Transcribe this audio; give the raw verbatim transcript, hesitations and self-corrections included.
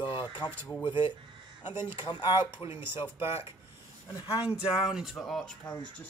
Are comfortable with it. And then you come out, pulling yourself back, and hang down into the arch pose just.